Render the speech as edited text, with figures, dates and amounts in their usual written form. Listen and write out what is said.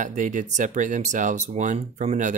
They did separate themselves one from another.